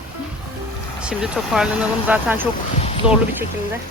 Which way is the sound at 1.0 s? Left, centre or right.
Centre.